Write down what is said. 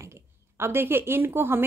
अब देखिए इनको हमें।